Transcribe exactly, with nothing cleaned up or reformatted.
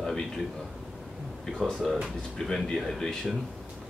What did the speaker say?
I V drip uh, because uh, this prevent dehydration.